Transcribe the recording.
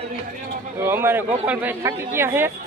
તો અમારે ગોપાલભાઈ થાકી ગયા છે.